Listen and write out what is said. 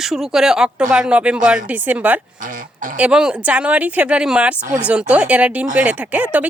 শুরু করে October, November, December এবং জানুয়ারি, ফেব্রুয়ারি, মার্চ পর্যন্ত এরা ডিম পেড়ে থাকে। তবে